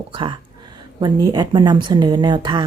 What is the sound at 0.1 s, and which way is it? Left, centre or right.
A woman's voice, right.